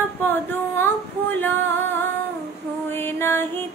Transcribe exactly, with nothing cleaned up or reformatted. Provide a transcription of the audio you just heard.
ପଦୁଅଁ ଫୁଲ ହୁଏ ନାହିଁ।